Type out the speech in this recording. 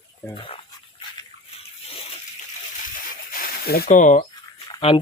แล้วก็ อัน